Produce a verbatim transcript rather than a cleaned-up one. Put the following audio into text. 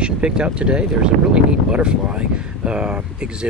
Picked out today. There's a really neat butterfly uh, exhibit.